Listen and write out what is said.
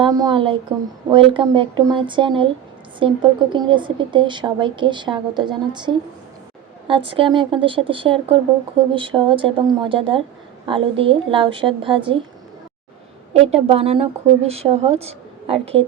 আসসালামু আলাইকুম, welcome back to my channel simple cooking রেসিপিতে সবাইকে স্বাগত জানাচ্ছি। আজকে আমি আপনাদের সাথে শেয়ার করব খুবই সহজ এবং মজাদার আলু দিয়ে লাউ শাক ভাজি। এটা বানানো খুবই সহজ আর খেতে।